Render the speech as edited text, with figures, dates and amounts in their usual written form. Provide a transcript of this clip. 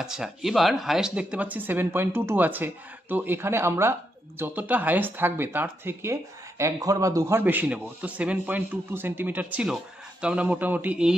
আচ্ছা, এবার হায়েস্ট দেখতে পাচ্ছি 7.22 আছে। তো এখানে আমরা যতটা হায়েস্ট থাকবে তার থেকে এক ঘর বা দু ঘর বেশি নেব। তো 7.22 সেন্টিমিটার ছিল, তো আমরা মোটামুটি।